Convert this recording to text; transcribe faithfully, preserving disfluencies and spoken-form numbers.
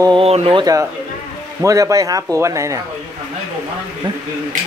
หนูจะ หนูจะไปหาปู่วันไหนเนี่ย